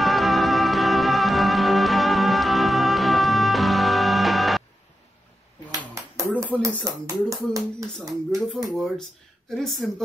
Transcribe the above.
Wow, beautifully sung, beautifully sung, beautiful words, very simple.